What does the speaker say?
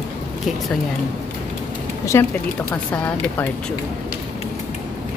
Okay, so yan. So, syempre, dito ka sa departure.